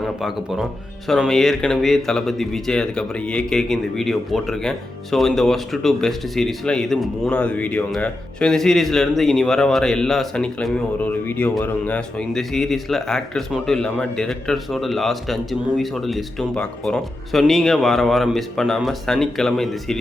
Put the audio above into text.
பார்க்க போகிறோம். ஸோ நம்ம ஏற்கனவே தளபதி விஜய், அதுக்கப்புறம் ஏகேக்கு இந்த வீடியோ போட்டிருக்கேன். ஸோ இந்த worst to best சீரீஸில் இது மூணாவது வீடியோங்க. ஸோ இந்த சீரீஸ்லேருந்து இனி வர வர எல்லா சனிக்கிழமையும் ஒரு ஒரு வீடியோ வருங்க. ஸோ இந்த சீரீஸில் ஆக்டர்ஸ் மட்டும் இல்லாமல் டிரெக்டர்ஸோட லாஸ்ட் 5 மூவிஸோட லிஸ்ட்டும் பார்க்க போகிறோம். ஸோ நீங்கள் வார வாரம் மிஸ் பண்ணாமல் சனிக்கிழமை இந்த சீரீஸ்.